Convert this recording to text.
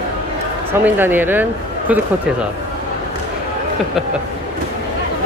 성민 다니엘은 푸드코트에서.